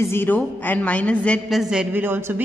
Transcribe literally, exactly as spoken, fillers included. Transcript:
zero and minus z plus z will also be.